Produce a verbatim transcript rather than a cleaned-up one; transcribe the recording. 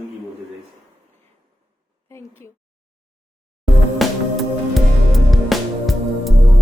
কি বলতে চাইছি? Thank you.